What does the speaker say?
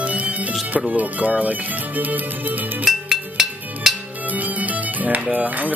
I just put a little garlic. And I'm